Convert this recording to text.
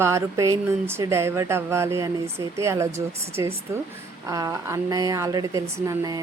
వారు పెయిన్ నుంచి డైవర్ట్ అవ్వాలి అనేసి అయితే అలా జోక్స్ చేస్తూ, అన్నయ్య ఆల్రెడీ తెలిసిన అన్నయ్య.